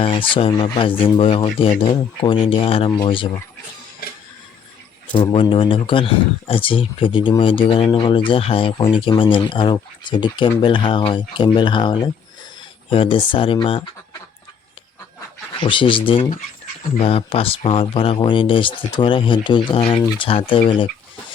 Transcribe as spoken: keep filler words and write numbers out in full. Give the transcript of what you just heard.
ছয় মাহ পাঁচ দিন বয়সত সিহঁতৰ কণী দিয়া আৰম্ভ হৈ যাব। তো বন্ধু বান্ধৱীসকল, আজি ভিডিঅ'টো মই এইটো কাৰণে ক'লোঁ যে হাঁহে কণী কিমান দিন, আৰু যদি কেম্বেল হাঁহ হয়, কেম্বেল হাঁহ হ'লে সিহঁতে চাৰি মাহ পঁচিছ দিন বা পাঁচ মাহৰ পৰা কণী দিয়া ষ্টাৰ্ট কৰে। সেইটো কাৰণ জাতে বেলেগ।